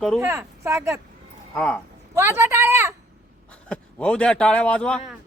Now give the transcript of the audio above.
करू. हा, स्वागत. हा. वाजवा टाळ्या. होऊ द्या, टाळ्या वाजवा.